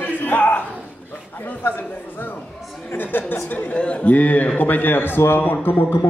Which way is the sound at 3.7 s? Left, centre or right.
Left.